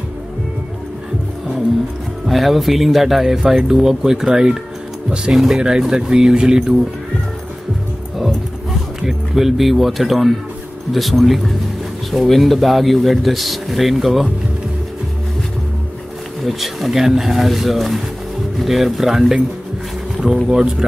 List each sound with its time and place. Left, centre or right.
2.2 s speech: centre
5.3 s speech: centre
9.0 s speech: centre
16.4 s speech: centre
20.4 s speech: centre